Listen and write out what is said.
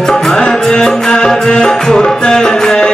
हर नर उतर।